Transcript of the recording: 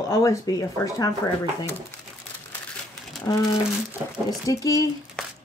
Always be a first time for everything. The sticky.